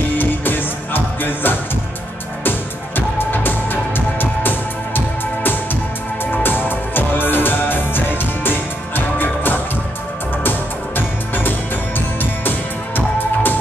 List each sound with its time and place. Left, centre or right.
0.2 s music: left
3.2 s music: left